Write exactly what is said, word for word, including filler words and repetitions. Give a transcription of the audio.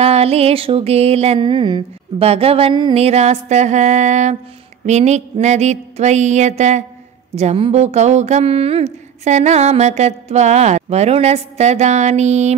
कालेषु गेलन् भगवन्निरास्तः विनिघ्नति त्वय्यत जम्बुकौघं सनामकत्वात् वरुणस्तदानीं।